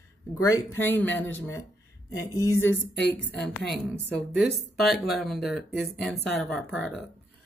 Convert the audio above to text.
Great pain management and eases aches and pains. So this spike lavender is inside of our product.